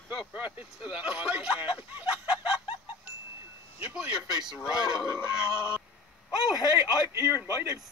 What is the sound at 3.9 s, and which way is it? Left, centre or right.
Speech, centre.